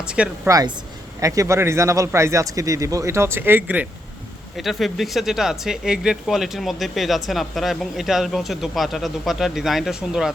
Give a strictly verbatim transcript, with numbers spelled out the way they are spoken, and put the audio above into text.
আজকের প্রাইস একেবারে রিজনেবল প্রাইসে আজকে দিয়ে দিব। এটা হচ্ছে এ গ্রেড, এটার ফেব্রিক্সটা যেটা আছে এ গ্রেড কোয়ালিটির মধ্যে পেয়ে যাচ্ছেন আপনারা। এবং এটা আসবে হচ্ছে দোপাটাটা, দোপাটার ডিজাইনটা সুন্দর আছে।